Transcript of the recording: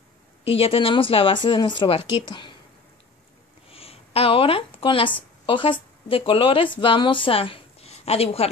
Y ya tenemos la base de nuestro barquito. Ahora con las hojas de colores vamos a dibujar.